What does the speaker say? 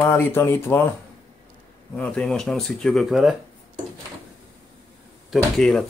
Állítani, itt van. Hát én most nem szüttyögök vele. Tökéletes.